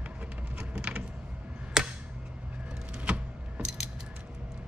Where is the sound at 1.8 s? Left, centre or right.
Centre.